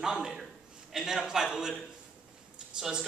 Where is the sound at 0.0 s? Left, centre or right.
Centre.